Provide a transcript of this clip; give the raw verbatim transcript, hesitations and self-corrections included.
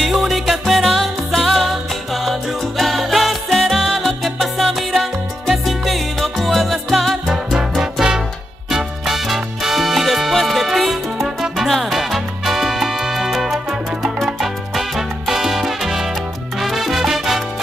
Mi única esperanza. Mi madrugada. ¿Qué será lo que pasa? Mira, que sin ti no puedo estar. Y después de ti, nada.